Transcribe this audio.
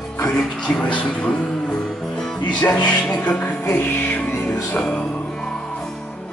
Коррективы судьбы, изящны, как вещь в небесах.